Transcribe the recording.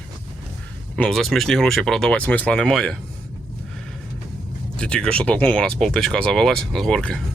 Ну, за смішні гроші продавати смысла немає. Ти тільки що толкнув, вона з полтичка завелась з горки.